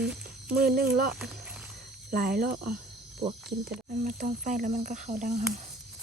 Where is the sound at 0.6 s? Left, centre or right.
Right.